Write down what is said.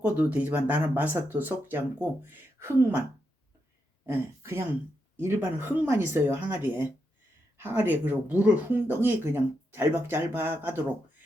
섞어도 되지만 나는 마사토 섞지 않고 흙만, 예, 그냥 일반 흙만 있어요. 항아리에. 항아리에 그리고 물을 웅덩이 그냥 잘박잘박 하도록.